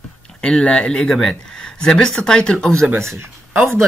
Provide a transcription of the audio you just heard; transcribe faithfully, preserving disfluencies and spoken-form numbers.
الإجابات. The best title of the passage، أفضل.